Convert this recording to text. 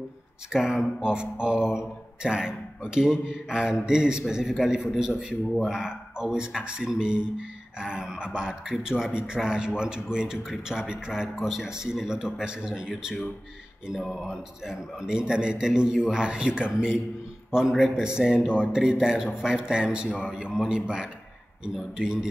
Scam of all time. Okay, and this is specifically for those of you who are always asking me about crypto arbitrage. You want to go into crypto arbitrage because you are seeing a lot of persons on YouTube, you know, on the internet telling you how you can make 100% or 3 times or 5 times your money back, you know, doing this.